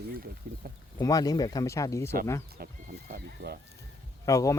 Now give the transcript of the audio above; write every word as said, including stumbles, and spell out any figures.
นี่ก็กินไป ผมว่าเลี้ยงแบบธรรมชาติดีที่สุดนะ ครับธรรมชาติดีกว่า เราก็